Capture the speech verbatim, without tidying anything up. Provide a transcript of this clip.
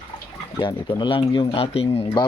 Yan, ito na lang yung ating.